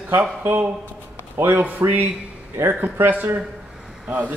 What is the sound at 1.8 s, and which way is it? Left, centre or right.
A man's voice, right.